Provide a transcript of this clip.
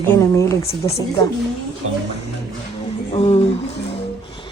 Sige, namilig siga-siga.